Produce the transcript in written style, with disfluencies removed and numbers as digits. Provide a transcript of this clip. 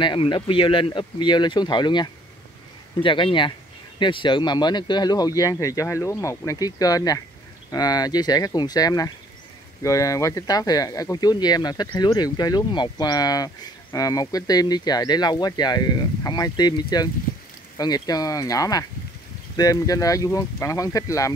Nay mình up video lên số điện thoại luôn nha. Xin chào cả nhà. Nếu sự mà mới nó cứ Hai Lúa Hậu Giang thì cho Hai Lúa một đăng ký kênh nè, chia sẻ các cùng xem nè. Rồi qua TikTok thì cô chú anh chị em nào thích Hai Lúa thì cũng cho Hai Lúa một cái tim đi trời, để lâu quá trời không ai tim gì hết trơn. Tội nghiệp cho nhỏ mà. Tim cho nó vui, bạn phấn khích làm.